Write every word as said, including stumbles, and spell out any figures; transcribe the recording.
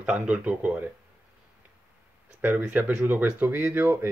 Ascoltando il tuo cuore. Spero vi sia piaciuto questo video. E